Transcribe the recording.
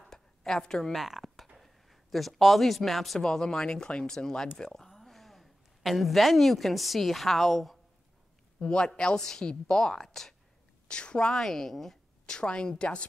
After map. There's all these maps of all the mining claims in Leadville. And then you can see what else he bought, trying desperately.